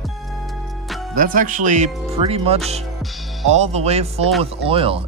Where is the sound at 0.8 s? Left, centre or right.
Centre.